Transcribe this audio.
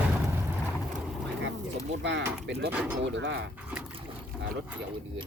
นะครับ สมมุติว่าเป็นรถแมคโครหรือว่า รถเกี่ยวอื่นๆ